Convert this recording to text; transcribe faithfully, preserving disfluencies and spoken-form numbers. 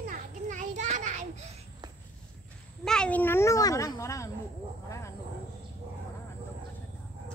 Cái này ra đại. Đại vì nó non. Nó đang nó đang là nụ, nó đang là nụ. Nó đang là nụ.